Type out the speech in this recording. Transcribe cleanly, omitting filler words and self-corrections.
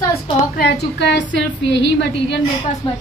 Stock रह चुका है, सिर्फ यही मटेरियल मेरे पास।